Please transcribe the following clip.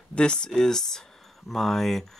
This is my